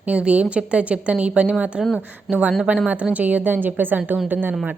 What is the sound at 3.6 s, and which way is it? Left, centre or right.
Speech, right.